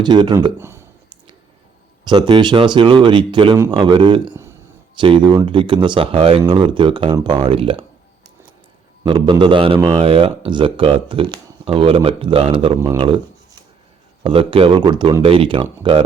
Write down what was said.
ചെയ്തിട്ടുണ്ട്. സത്യവിശ്വാസികൾ ഒരിക്കലും അവർ ചെയ്തുകൊണ്ടിരിക്കുന്ന സഹായങ്ങൾ നിർത്തിവെക്കാൻ പാടില്ല. നിർബന്ധദാനമായ സക്കാത്ത്, അതുപോലെ മറ്റ് ദാനധർമ്മങ്ങൾ, അതൊക്കെ അവർ കൊടുത്തുകൊണ്ടേയിരിക്കണം. കാരണം